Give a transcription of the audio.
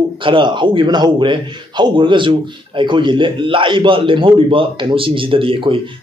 ꯈꯔ ꯍꯧꯈꯤꯕꯅ ꯍꯧꯈ꯭ꯔꯦ, ꯍꯧꯈ꯭ꯔꯒꯁꯨ ꯑꯩꯈꯣꯏꯒꯤ ꯂꯥꯛꯏꯕ ꯂꯦꯝꯍꯧꯔꯤꯕ ꯀꯩꯅꯣꯁꯤꯡꯁꯤꯗꯗꯤ ꯑꯩꯈꯣꯏ।